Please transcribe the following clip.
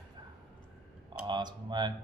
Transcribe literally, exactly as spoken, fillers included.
아, 정말.